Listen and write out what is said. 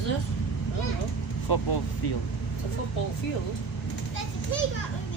Is it? I don't know. Football field. It's a football field. There's a playground over.